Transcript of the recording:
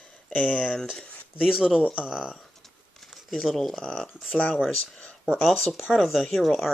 And these little flowers were also part of the Hero